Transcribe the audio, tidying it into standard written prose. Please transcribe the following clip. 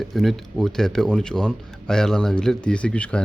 Unit UTP 1310 ayarlanabilir DC güç kaynağı.